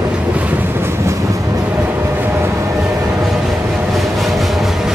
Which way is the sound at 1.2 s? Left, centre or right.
Right.